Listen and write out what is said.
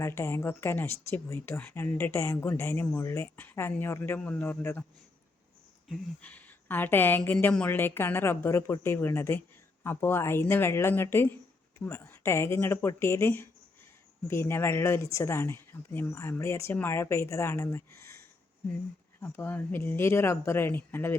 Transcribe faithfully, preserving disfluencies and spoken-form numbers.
ടാങ്കൊക്കെ നശിച്ച് പോയിട്ടോ. രണ്ട് ടാങ്കുണ്ട് അതിന് മുകളിൽ, അഞ്ഞൂറിന്റെ മുന്നൂറിന്റെതും. ആ ടാങ്കിന്റെ മുകളിലേക്കാണ് റബ്ബർ പൊട്ടി വീണത്. അപ്പോൾ അതിൽ നിന്ന് വെള്ളം ഇങ്ങോട്ട് ടാങ്ക് ഇങ്ങോട്ട് പൊട്ടിയതിൽ പിന്നെ വെള്ളം ഒലിച്ചതാണ്. അപ്പം നമ്മൾ വിചാരിച്ചു മഴ പെയ്തതാണെന്ന്. അപ്പോൾ വലിയൊരു റബ്ബറാണ്, നല്ല.